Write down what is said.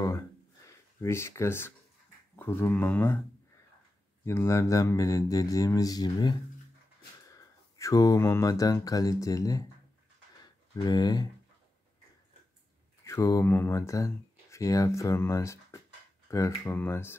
Whiskas kuru mama yıllardan beri dediğimiz gibi çoğu mamadan kaliteli ve çoğu mamadan fiyat performansı.